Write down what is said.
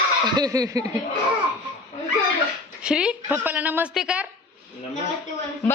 श्री, पप्पाला नमस्ते कर. नमस्ते.